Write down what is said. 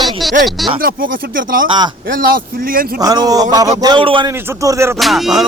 ఏయ్, ఏంద్రా పోక చుట్టూ తిరుగుతున్నావు? ఏం నా సుల్లి ఏం చుట్టూ? నువ్వు పాపం దేవుడు అని నీ చుట్టూరు తిరుగుతున్నా.